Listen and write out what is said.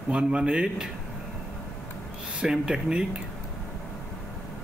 118, same technique.